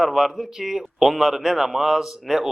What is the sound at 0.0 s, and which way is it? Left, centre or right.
A man's voice, centre.